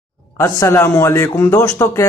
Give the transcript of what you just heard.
अस्सलामुअलैकुम दोस्तों,